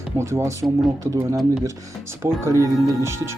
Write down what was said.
Motivasyon bu noktada önemlidir. Spor kariyerinde inişli.